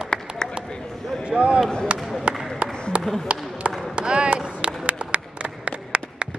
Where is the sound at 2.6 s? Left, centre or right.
Right.